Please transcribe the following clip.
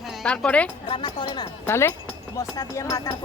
তারপরে? রান্না করে না। তাহলে? মশলা দিয়ে মাখার।